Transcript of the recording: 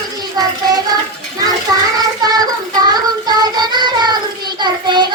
करते ग. नाचता नाचता घुमता घुमता जनजागृती करते.